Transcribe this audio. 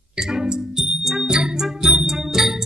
(no speech)